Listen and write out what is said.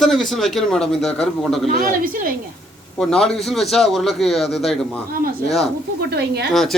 எத்தனை விசில் வைக்கணும் மேடம் இந்த கருப்பு கொண்டக்கடலையை? 4 விசில் வைங்க. ஒரு 4 விசில் வச்சா ஓரளவுக்கு அது இதாகிடுமா? ஆமாம் சார். உப்பு போட்டு வைங்க. ஆ.